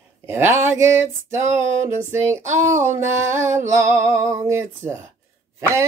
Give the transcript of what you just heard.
If I get stoned and sing all night long, it's a